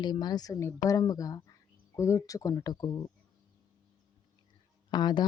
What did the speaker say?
మనసు నిబ్బరముగా కుదుర్చుకొనుటకు. ఆదాము.